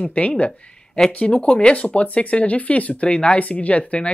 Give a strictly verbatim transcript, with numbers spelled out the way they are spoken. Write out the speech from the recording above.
Entenda é que no começo pode ser que seja difícil treinar e seguir dieta, treinar.